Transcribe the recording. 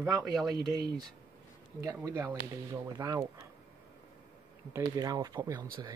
Without the LEDs. You can get them with the LEDs or without. David Howarth put me onto